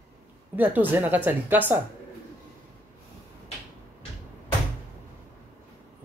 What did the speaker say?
Obi ata ozali na kati ya likasa.